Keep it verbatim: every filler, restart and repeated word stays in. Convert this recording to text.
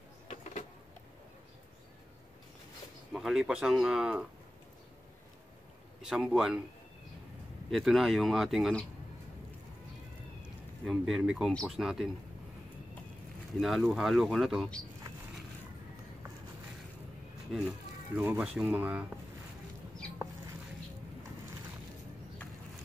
Makalipas ang uh, isang buwan, ito na yung ating ano, yung vermicompost natin. Hinalo-halo ko na to. Ayan, oh, lumabas yung mga